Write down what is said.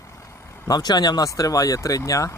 Навчання в нас триває 3 дня.